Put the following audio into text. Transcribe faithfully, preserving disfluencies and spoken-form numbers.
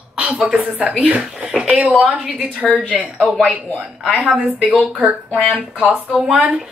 Oh fuck, this is heavy. A laundry detergent, a white one. I have this big old Kirkland Costco one.